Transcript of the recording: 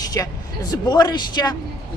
Зборища.